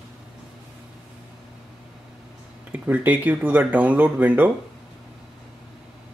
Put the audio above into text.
It will take you to the download window.